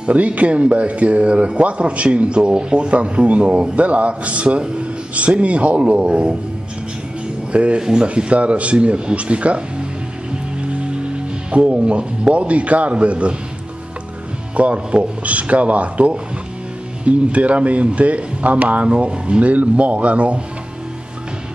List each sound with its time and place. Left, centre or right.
0.0 s speech: right
7.5 s speech: right
10.6 s music: right
11.5 s speech: right
14.6 s speech: right
18.9 s speech: right